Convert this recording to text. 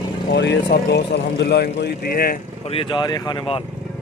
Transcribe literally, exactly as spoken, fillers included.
और ये सब दोस्त अल्हम्दुलिल्लाह इनको ही दिए हैं और ये जा रहे हैं खानेवाल।